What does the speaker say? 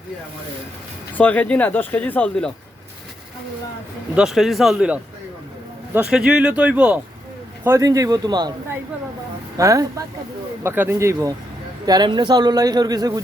6 KG না, 10 KG চাউল দিলাম। 10 কেজি চাউল দিলাম। 10 কেজি অইলে তো অইবো। কয়দিন যাইবো তোমার? হ্যাঁ? বাক্কা দিন যাইবো। তে আর এমনে চাউলর লাগি কেউর গেছে।